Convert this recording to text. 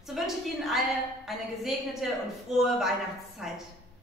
So wünsche ich Ihnen allen eine gesegnete und frohe Weihnachtszeit.